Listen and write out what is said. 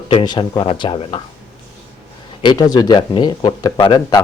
Tension করা যাবে না। এটা যদি আপনি করতে পারেন।